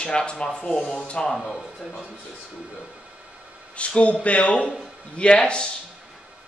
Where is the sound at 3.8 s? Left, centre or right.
Left.